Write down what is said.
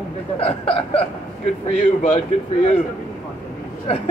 Good for you, bud. Good for you.